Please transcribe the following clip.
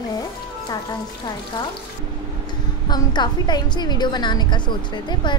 है टाटा स्काई का। हम काफ़ी टाइम से वीडियो बनाने का सोच रहे थे, पर।